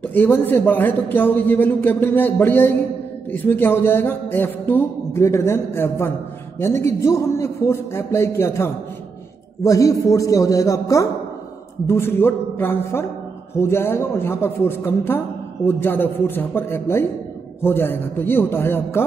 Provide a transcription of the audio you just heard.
तो A1 से बड़ा है तो क्या होगा, ये वैल्यू कैपिटल में बड़ी आएगी, तो इसमें क्या हो जाएगा F2 greater than F1, यानी कि जो हमने फोर्स अप्लाई किया था वही फोर्स क्या हो जाएगा आपका दूसरी ओर ट्रांसफर हो जाएगा, और जहां पर फोर्स कम था वो ज़्यादा फोर्स यहाँ पर अप्लाई हो जाएगा। तो ये होता है आपका।